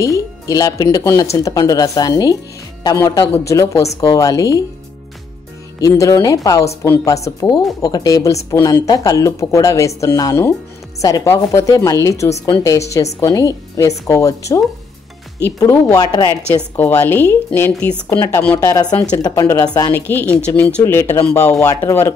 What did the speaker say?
ఇలా పిండుకున్న చింతపండు రసాన్ని టమోటా గుజ్జులో పోసుకోవాలి. ఇందులోనే పావు స్పూన్ పసుపు, 1 టేబుల్ స్పూన్ అంతా కల్లుప్పు కూడా వేస్తున్నాను. సరిపోకపోతే మళ్ళీ చూసుకొని టేస్ట్ చేసుకొని వేసుకోవచ్చు. ఇప్పుడు వాటర్ యాడ్ చేసుకోవాలి. నేను తీసుకున్న టమోటా రసం చింతపండు రసానికి ఇంచుమించు లీటరంబావు వాటర్ వరకు.